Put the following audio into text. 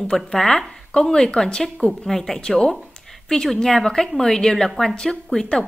Vật vã, có người còn chết cụp ngay tại chỗ. Vì chủ nhà và khách mời đều là quan chức quý tộc.